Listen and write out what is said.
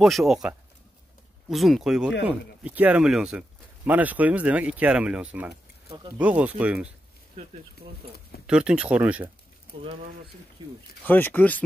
Boshi oqa. Uzun qo'y bor-ku mana. 2,5 million so'm. Mana shu qo'yimiz demak 2,5 million so'm mana. Bo'g'oz qo'yimiz. 4-qorin. 4-qorin o'sha. Qolgan hammasi 2-3. Xo'sh, ko'rs.